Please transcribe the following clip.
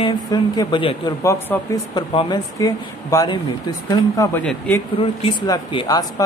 Film के budget और box office performance के बारे में, तो इस फिल्म का बजट 1 करोड़ 30 लाख के आसपास।